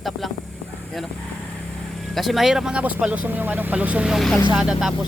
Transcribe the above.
Tap lang. Yan o. Kasi mahirap mga boss, palusong yung ano, palusong yung kalsada tapos.